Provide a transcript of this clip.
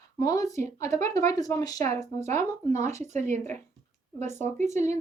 Молодці! А тепер давайте з вами ще раз назвемо наші циліндри. Високий циліндр.